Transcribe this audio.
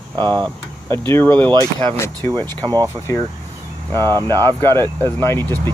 I do really like having a 2-inch come off of here. Now I've got it as 90 just